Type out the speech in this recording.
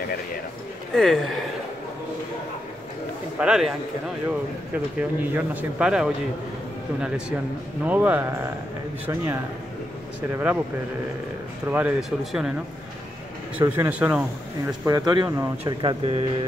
Carriera. E imparare anche, no? Io credo che ogni giorno si impara, oggi è una lezione nuova, bisogna essere bravo per trovare delle soluzioni, no? Le soluzioni sono nello spogliatoio, non cercate.